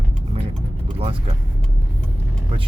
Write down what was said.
Ми, будь ласка,